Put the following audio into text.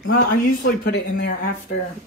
Well, I usually put it in there after.